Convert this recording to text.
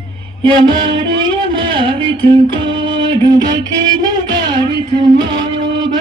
Yamaari yamaaritu koo duuba keenya gaaritu moo.